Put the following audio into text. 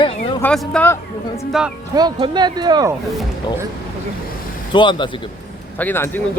네, 반갑습니다. 네, 반갑습니다. 형 건네야 돼요. 좋아한다 지금. 자기는 안 찍는.